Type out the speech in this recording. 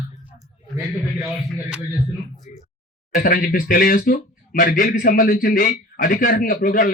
వేదికపైకి రావాల్సిందిగా రిక్వెస్ట్ చేస్తున్నాం చేస్తారని చెప్పేసి తెలియజేస్తూ, మరి దీనికి సంబంధించింది అధికారికంగా ప్రోగ్రాం.